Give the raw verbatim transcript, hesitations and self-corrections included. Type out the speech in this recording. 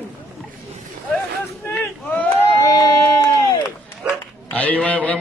Allez, ouais, vraiment.